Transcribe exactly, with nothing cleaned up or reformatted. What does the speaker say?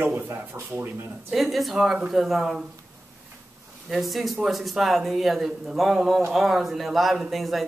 With that for forty minutes? It, it's hard because um, they're six four, six five, then you have the, the long, long arms and they're live and things like